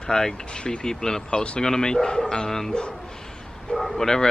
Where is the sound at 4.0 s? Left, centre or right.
Centre.